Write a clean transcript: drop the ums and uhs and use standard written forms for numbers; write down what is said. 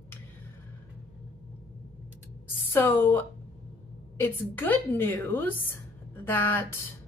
So it's good news that